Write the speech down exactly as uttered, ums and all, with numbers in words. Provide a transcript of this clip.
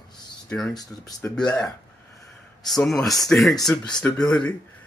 Steering st- st- some of my steering stability.